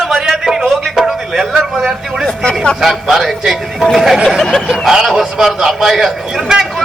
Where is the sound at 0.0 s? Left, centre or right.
Centre.